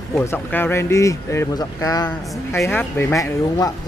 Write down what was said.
Của giọng ca Randy. Đây là một giọng ca hay hát về mẹ đúng không ạ?